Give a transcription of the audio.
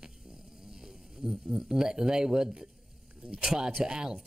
They would try to out.